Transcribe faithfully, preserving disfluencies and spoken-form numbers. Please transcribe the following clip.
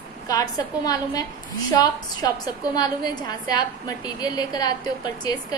Cart सबको मालूम है। शॉप, शॉप सबको मालूम है, जहाँ से आप मटेरियल लेकर आते हो, परचेज कर।